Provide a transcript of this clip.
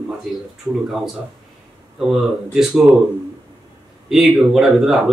माथि एउटा ठुलो गाउँ छ। अब त्यसको एक वडाभित्र हाम्रो।